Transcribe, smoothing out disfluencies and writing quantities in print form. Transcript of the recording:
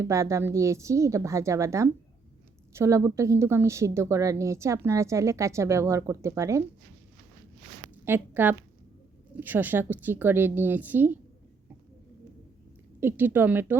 বাদাম দিয়েছি, এটা ভাজা বাদাম। ছোলা বুটটা কিন্তু আমি সিদ্ধ করা নিয়েছি, আপনারা চাইলে কাঁচা ব্যবহার করতে পারেন। 1 কাপ শসা কুচি করে নিয়েছি, একটি টমেটো।